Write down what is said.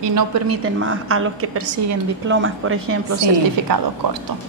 Y no permiten más a los que persiguen diplomas, por ejemplo, certificados cortos.